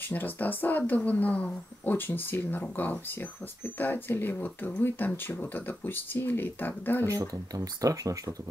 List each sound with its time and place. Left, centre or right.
0.0 s speech: left
7.2 s speech: right